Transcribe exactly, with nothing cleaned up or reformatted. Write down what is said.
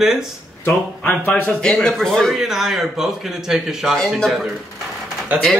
Is? Don't. I'm five shots deeper. In the pursuit. Corey and I are both gonna take a shot In the together. That's In